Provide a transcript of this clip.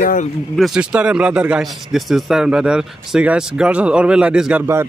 The sister and brother, guys. This sister and brother. See, guys, girls are always like this, guys, but.